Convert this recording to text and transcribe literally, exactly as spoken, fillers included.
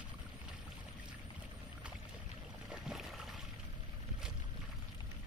(no speech)